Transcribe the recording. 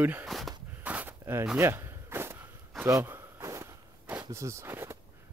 And yeah, so this is.